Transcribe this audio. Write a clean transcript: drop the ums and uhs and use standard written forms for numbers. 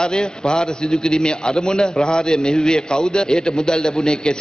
ප්‍රහාර සිදු කිරීමේ අරමුණ, ප්‍රහාරය මෙහෙයුවේ කවුද, එයට මුදල් ලැබුණේ කෙසේ?